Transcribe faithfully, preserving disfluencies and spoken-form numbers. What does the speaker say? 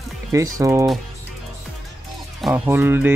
Okay, so uh, whole day.